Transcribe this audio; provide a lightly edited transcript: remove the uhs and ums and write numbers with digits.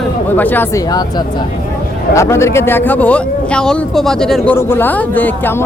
ওই পাশে আছে। আচ্ছা আচ্ছা, আপনাদেরকে দেখাবো অল্প বাজেটের গরুগুলা যে কেমন।